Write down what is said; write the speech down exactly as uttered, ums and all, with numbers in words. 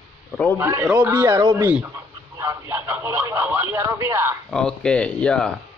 Robi, Robi ya, Robi. Iya, Robi ya. Oke, ya.